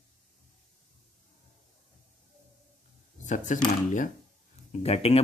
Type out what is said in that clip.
Success मान लिया। Getting a